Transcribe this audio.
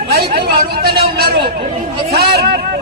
రైతులు అడుగుతూనే ఉన్నారు, సార్.